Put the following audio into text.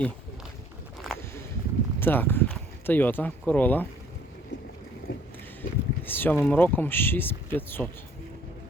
Так, Toyota Corolla. Сьомим роком, 6500.